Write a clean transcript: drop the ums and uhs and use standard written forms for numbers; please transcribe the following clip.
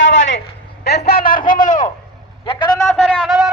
రావాలి. బెస్తా నరసింహులు ఎక్కడున్నా సరే అన్నదానం.